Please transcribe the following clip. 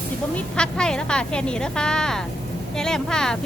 สิบ่มีผักไทยแล้วค่ะ แค่นี้แล้วค่ะยายแหลมพา